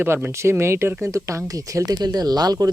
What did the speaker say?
পারবেন। সেই মেয়েটার কিন্তু টাঙ্কি খেলতে খেলতে লাল করে।